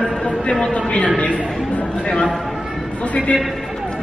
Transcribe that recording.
とっても得意なんです。では、乗せて。